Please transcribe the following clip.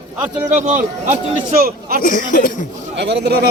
48 double 4800 48।